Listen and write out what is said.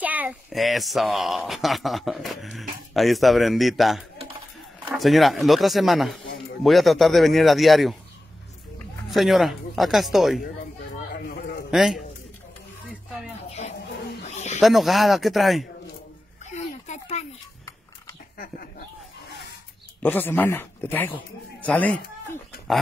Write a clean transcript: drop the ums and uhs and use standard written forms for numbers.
Eso. Ahí está Brendita. Señora, la otra semana voy a tratar de venir a diario. Señora, acá estoy. ¿Eh? Está enojada, ¿qué trae? La otra semana te traigo. ¿Sale?